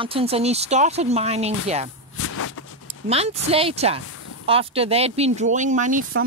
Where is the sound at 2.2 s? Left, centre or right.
Left.